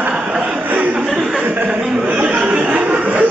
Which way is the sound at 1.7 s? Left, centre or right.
Right.